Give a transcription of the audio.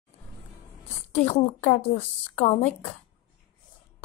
Just take a look at this comic.